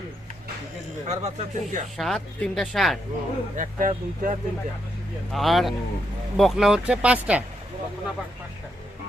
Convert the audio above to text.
আর বাচ্চা তিনটা। সাত, তিনটা ষাট। একটা, দুইটা, তিনটা। আর বকনা হচ্ছে পাঁচটা। বকনা পাঁচটা।